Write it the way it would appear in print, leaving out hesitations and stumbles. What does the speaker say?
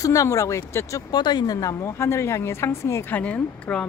무슨 나무라고 했죠? 쭉 뻗어 있는 나무, 하늘 향해 상승해 가는 그런.